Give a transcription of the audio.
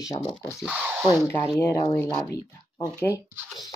Diciamo così, o in carriera o nella vita, ok?